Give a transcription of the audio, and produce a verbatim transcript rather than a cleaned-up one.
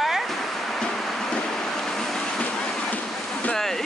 But